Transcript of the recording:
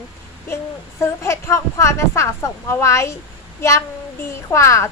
ยังซื้อเพชรทองพลอยมาสะสมเอาไว้ ยังดีกว่า